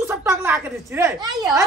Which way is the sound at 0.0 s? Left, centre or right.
Centre.